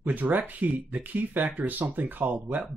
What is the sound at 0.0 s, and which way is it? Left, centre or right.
Speech, right.